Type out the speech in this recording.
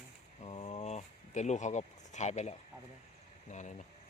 อ๋อ แต่ลูกเขาก็ขายไปแล้ว ขายไปแล้ว นานแล้วเนาะ